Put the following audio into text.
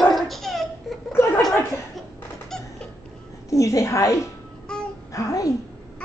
Can you say hi? Hi.